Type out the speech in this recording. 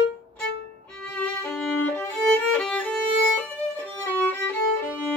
(no speech)